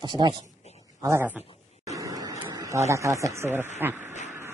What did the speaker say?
Так что давайте, алға, Қазақстан! Павлодар қаласы, Суворов.